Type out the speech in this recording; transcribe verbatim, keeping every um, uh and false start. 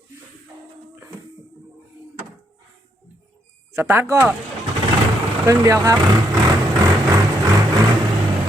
สตาร์ทก็ ตึงเดียวครับ